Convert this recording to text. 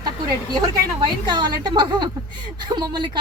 తక్కువ రేటుకి. ఎవరికైనా వైన్ కావాలంటే మమ్మల్ని.